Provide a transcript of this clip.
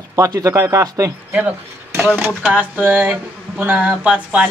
पाचीचं काय काय असतंय? हे बघ, फळमुटका असतोय, पुन्हा पाच पाले.